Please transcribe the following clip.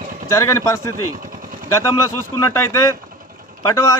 జరగని పరిస్థితి. గతంలో చూసుకున్నట్టయితే పటువారి.